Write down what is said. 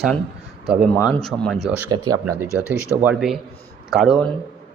তবে মান সম্মান যশ খ্যাতি আপনাদের যথেষ্ট বাড়বে, কারণ।